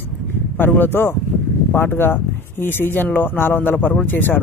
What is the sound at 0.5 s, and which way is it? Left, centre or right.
A man's voice, left.